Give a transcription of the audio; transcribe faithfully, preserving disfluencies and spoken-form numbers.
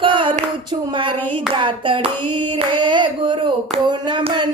કરું છું મારી જાતડી રે, ગુરુ પૂનમની.